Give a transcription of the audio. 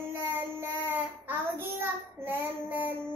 Na na. Awa gigak. Na na.